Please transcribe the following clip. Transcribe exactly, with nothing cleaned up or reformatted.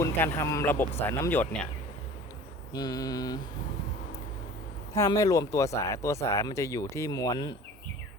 การทำระบบสายน้ำหยดเนี่ย อืม ถ้าไม่รวมตัวสายตัวสายมันจะอยู่ที่ม้วน